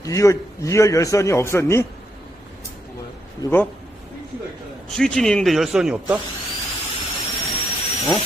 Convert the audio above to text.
이거 2열 열선이 없었니? 뭐가요? 이거? 스위치가 있잖아요. 스위치는 있는데 열선이 없다? 어?